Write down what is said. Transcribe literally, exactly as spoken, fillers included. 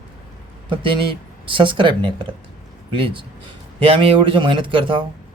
पण त्यांनी सबस्क्राईब नाही करत. प्लीज, हे आम्ही एवढी जो मेहनत करत आहोत.